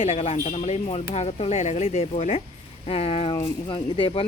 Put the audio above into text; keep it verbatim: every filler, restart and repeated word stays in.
ഇലകളാണ് കേട്ടോ. നമ്മൾ ഈ മോൾ ഭാഗത്തുള്ള ഇലകൾ ഇതേപോലെ ഇതേപോലെ.